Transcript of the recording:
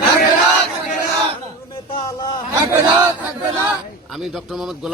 আমি ডক্টর মোহাম্মদ।